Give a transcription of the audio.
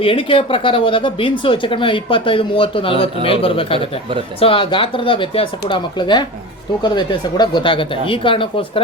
ಎಣಿಕೆಯ ಪ್ರಕಾರ ಹೋದಾಗ ಬೀನ್ಸು ಹೆಚ್ಚು ಕಡಿಮೆ 25, 30, 40 ಮೇಲೆ ಬರಬೇಕಾಗುತ್ತೆ. ಬರುತ್ತೆ. ಸೊ ಆ ಗಾತ್ರದ ವ್ಯತ್ಯಾಸ ಕೂಡ ಮಕ್ಕಳಿಗೆ, ತೂಕದ ವ್ಯತ್ಯಾಸ ಕೂಡ ಗೊತ್ತಾಗುತ್ತೆ. ಈ ಕಾರಣಕ್ಕೋಸ್ಕರ.